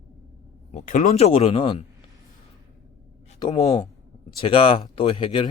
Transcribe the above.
뭐 결론적으로는 또 뭐 제가 또 해결.